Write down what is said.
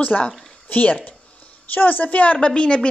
La fiert. Și o să fiarbă bine, bine.